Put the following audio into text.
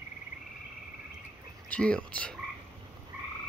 Geodes.